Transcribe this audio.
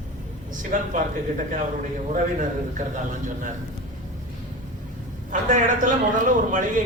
Sivan park கிட்டக்க அவருடைய உறவினர் இருக்கிறதாலாம் சொன்னார். அந்த இடத்துல முதல்ல ஒரு மளிகை